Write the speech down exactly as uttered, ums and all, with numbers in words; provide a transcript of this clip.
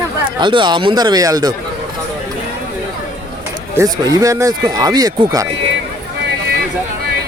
అల్డు ఆ ముందర వేయాలడు వేసుకో, ఇవన్నీ వేసుకో, అవి ఎక్కువ కారం.